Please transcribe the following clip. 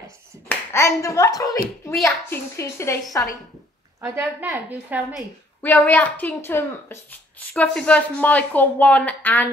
And what are we reacting to today, Sally? I don't know, you tell me. We are reacting to Scruffy vs. Michael 1 and